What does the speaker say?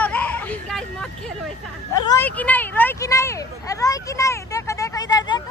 Please guys मत खेलो ऐसा। रोई कि नहीं, रोई कि नहीं, रोई कि नहीं? देखो देखो इधर देखो।